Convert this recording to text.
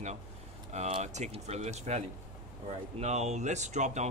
Taking for less value. All right, now let's drop down.